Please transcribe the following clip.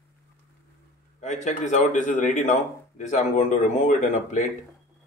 Guys, check this out. This is ready now. This I'm going to remove it in a plate.